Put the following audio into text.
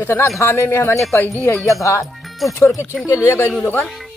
इतना घामे में हमने कैली है ये घाट कुल छोड़ के छीन के ले गइलू लोगन।